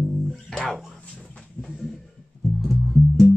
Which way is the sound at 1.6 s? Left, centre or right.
Centre.